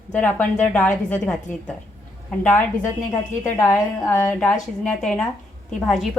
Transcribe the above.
जर आपण डाळ भिजत घातली तर. आणि डाळ भिजत नाही घातली तर डाळ शिजण्यात येणार ती भाजी.